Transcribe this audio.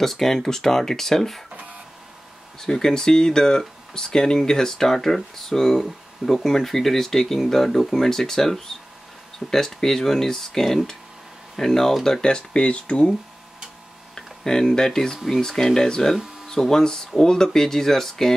The scan to start itself. So you can see the scanning has started. So document feeder is taking the documents itself. So test page 1 is scanned, and now the test page 2, and that is being scanned as well. So once all the pages are scanned,